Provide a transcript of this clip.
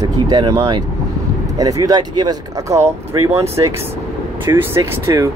So keep that in mind. And if you'd like to give us a call, 316-262.